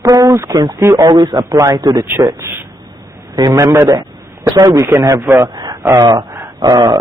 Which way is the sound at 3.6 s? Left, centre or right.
Right.